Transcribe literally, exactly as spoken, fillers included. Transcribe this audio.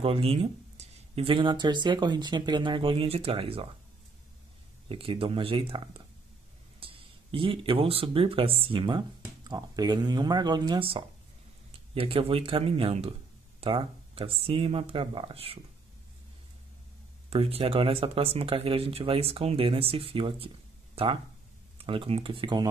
Argolinha. E venho na terceira correntinha pegando a argolinha de trás, ó. E aqui dou uma ajeitada. E eu vou subir pra cima, ó, pegando em uma argolinha só. E aqui eu vou ir caminhando, tá? Pra cima, pra baixo. Porque agora nessa próxima carreira a gente vai esconder nesse fio aqui, tá? Olha como que ficou o